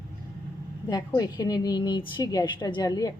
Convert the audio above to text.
দেখো এখানে নিয়ে নিয়েছি গ্যাসটা জ্বালিয়ে।